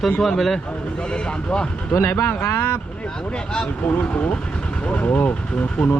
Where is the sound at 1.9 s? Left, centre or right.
Left.